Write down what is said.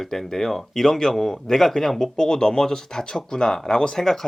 때인데요. 이런 경우 내가 그냥 못 보고 넘어져서 다쳤구나 라고 생각하지